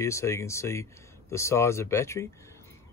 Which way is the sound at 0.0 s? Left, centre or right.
Centre.